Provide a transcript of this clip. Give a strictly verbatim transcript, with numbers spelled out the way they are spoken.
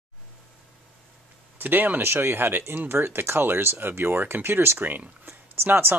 Today I'm going to show you how to invert the colors of your computer screen. It's not something